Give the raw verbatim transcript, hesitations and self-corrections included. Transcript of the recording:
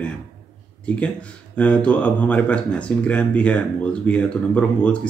ठीक है। तो अब हमारे पास मास इन ग्राम भी है, मोल्स भी है, तो number of moles की।